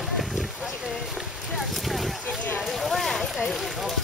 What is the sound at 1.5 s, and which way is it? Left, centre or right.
Speech, centre.